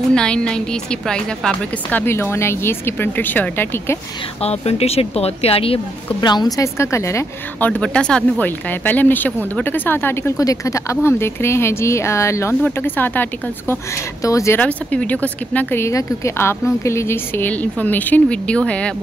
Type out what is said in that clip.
2990 इसकी प्राइस है। फैब्रिक इसका भी लॉन है। ये इसकी प्रिंटेड शर्ट है, ठीक है। और प्रिंटेड शर्ट बहुत प्यारी है, ब्राउन सा इसका कलर है और दुपट्टा साथ में वॉइल का है। पहले हमने शिफॉन दुपट्टों के साथ आर्टिकल को देखा था, अब हम देख रहे हैं जी लॉन दुपट्टों के साथ आर्टिकल्स को। तो ज़रा भी सब वीडियो को स्किप ना करिएगा क्योंकि आप लोगों के लिए जी cell information video है।